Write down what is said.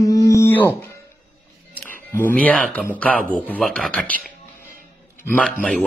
Nnyo mu myaka 6 okuva kaakati. Mark my.